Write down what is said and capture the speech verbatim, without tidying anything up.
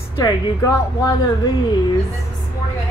You got one of these. And then this morning I